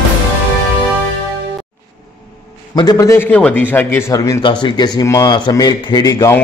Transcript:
मध्य प्रदेश के विदिशा की सरविन तहसील के सीमा समेल खेड़ी गांव।